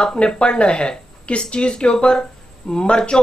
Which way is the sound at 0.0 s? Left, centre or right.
Centre.